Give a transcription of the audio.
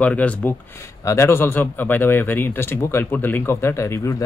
Berger's book. That was also, by the way, a very interesting book. I'll put the link of that. I reviewed that.